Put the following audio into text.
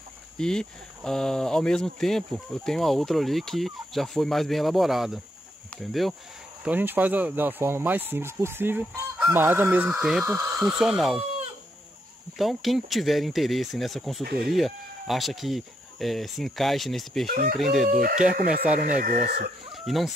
E ao mesmo tempo eu tenho a outra ali que já foi mais bem elaborada, entendeu? Então a gente faz da forma mais simples possível, mas ao mesmo tempo funcional. Então quem tiver interesse nessa consultoria, acha que se encaixa nesse perfil empreendedor e quer começar um negócio e não